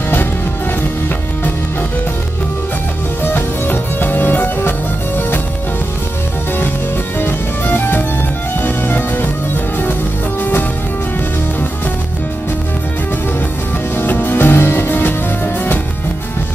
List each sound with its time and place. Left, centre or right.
3.2 s music: left
7.2 s music: left
13.9 s music: left